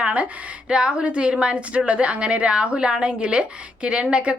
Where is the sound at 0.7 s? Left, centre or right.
Right.